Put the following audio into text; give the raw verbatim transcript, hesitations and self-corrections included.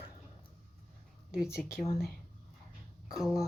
Дивіться, які вони класні.